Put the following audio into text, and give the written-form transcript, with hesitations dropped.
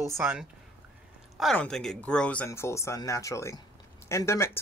Full sun. I don't think it grows in full sun naturally. Endemic to